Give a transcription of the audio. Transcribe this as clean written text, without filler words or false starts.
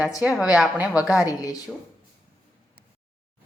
છે. હવે આપણે વઘારી લઈશું.